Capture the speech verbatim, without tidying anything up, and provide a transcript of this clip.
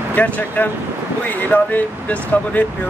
Gerçekten bu ihlali biz kabul etmiyoruz.